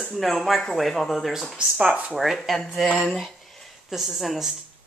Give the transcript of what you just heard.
No microwave, although there's a spot for it. And then this is in the